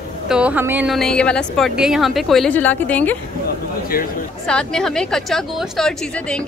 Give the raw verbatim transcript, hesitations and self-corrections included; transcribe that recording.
तो हमें इन्होंने ये वाला स्पॉट दिया, यहाँ पे कोयले जला के देंगे, साथ में हमें कच्चा गोश्त और चीज़ें देंगे।